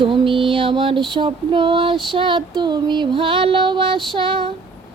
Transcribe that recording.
তুমি আমার স্বপ্ন আশা, তুমি ভালোবাসা।